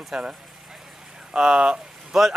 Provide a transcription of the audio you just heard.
Antenna. But